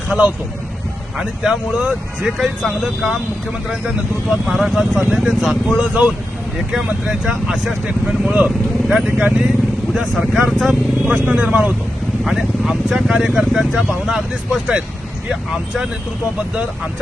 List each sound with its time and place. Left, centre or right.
0.1 s speech: centre
4.3 s speech: centre
7.9 s speech: centre
11.1 s speech: centre